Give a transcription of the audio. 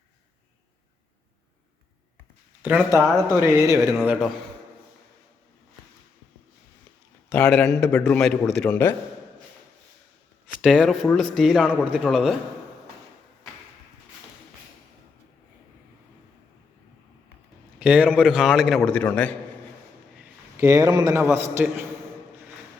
ഇത്രയാണ് താഴത്തെ ഒരു ഏരിയ വരുന്നത് കേട്ടോ. താഴെ 2 ബെഡ്റൂമായിട്ട് കൊടുത്തിട്ടുണ്ട്. സ്റ്റെയർ ഫുള്ള് സ്റ്റീലാണ് കൊടുത്തിട്ടുള്ളത്. കയറുമ്പോൾ ഒരു ഹാളിങ്ങനെ കൊടുത്തിട്ടുണ്ടേ. കയറുമ്പം തന്നെ ഫസ്റ്റ്